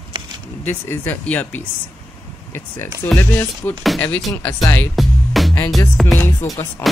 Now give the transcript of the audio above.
This is the earpiece itself. So let me just put everything aside and just mainly focus on